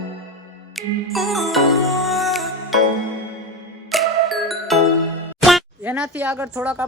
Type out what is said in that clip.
એનાથી આગળ થોડાક.